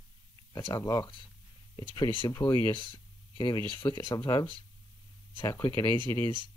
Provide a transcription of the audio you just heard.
That's unlocked. It's pretty simple. You can even just flick it sometimes. That's how quick and easy it is.